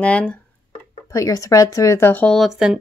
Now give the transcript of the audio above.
Then put your thread through the hole of the